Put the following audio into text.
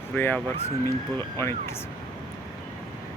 উপরে আবার swimming pool, অনেক কিছু।